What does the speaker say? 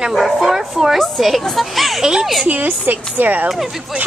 Number 446-8260.